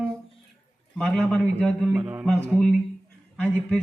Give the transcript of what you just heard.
మరలా మన విద్యార్థుల్ని, మన స్కూల్ని అని చెప్పేసి.